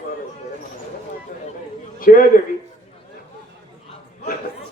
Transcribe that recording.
చేదేవి.